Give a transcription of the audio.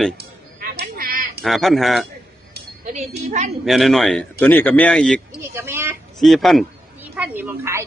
5,500 5,500 ตัวนี้ 4,000 แม่น้อยๆ ตัวนี้ก็แม่อีก นี่ก็แม่ 4,000 4,000 นี่หม่องขาย